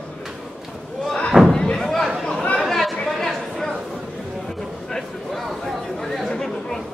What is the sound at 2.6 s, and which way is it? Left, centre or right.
Chatter, centre.